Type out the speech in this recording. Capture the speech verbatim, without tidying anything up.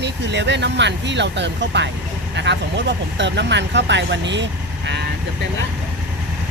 นี่คือเลเวลน้ำมันที่เราเติมเข้าไปนะครับ สมมติว่าผมเติมน้ำมันเข้าไปวันนี้อ่าเกือบเต็มแล้ว